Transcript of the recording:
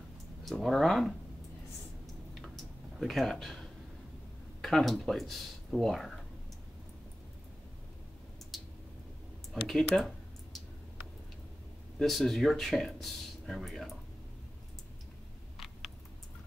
Is the water on? Yes. The cat contemplates the water. Ankita, this is your chance. There we go.